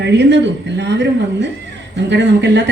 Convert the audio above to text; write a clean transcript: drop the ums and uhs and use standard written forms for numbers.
കഴിയുന്നതും എല്ലാവരും വന്ന് നമുക്കറിയാം, നമുക്കെല്ലാ.